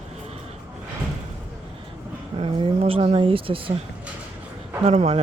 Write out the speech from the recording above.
І можна наїстися нормально.